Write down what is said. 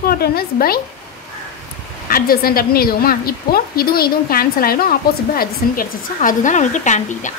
Hypotenuse by adjacent அப்படின்னு எழுதுவோமா? இப்போது இதுவும் இதுவும் கேன்சல் ஆகிடும், opposite by adjacent கிடச்சிச்சு. அதுதான் நம்மளுக்கு tan theta.